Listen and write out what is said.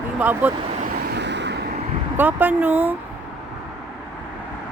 Di maabot. Gwapa no?